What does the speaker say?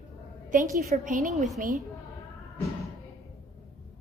Thank you for painting with me.